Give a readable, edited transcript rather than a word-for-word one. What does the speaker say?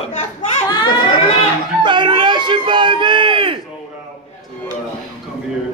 That's right. Raider Nation, baby! Sold out to come here.